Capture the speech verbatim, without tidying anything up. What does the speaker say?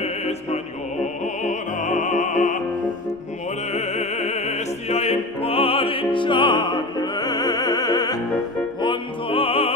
Smaniona, molestia impareggiabile.